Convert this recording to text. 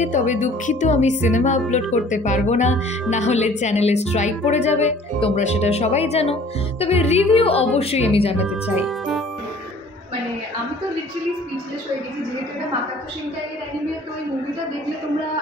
তবে দুঃখিত, আমি সিনেমা আপলোড করতে পারবো না, না হলে চ্যানেলে স্ট্রাইক পড়ে যাবে, তোমরা সেটা সবাই জানো। তবে রিভিউ অবশ্যই আমি জানাতে চাই। মানে আমি তো লিটারালি স্পিচলেস হয়ে গেছি, যেহেতু এটা মাকোতো শিনকাইয়ের অ্যানিমে, তো এই মুভিটা দেখলে তোমরা।